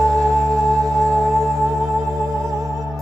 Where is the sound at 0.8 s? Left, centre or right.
Right.